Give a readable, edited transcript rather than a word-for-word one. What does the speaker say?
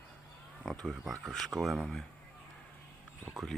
O, tu chyba jakąś szkołę mamy w okolicy.